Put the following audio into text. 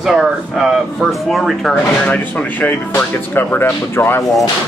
This is our first floor return here, and I just want to show you before it gets covered up with drywall.